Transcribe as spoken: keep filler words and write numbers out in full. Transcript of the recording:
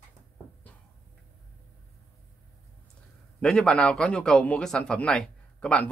Nếu như bạn nào có nhu cầu mua cái sản phẩm này, các bạn.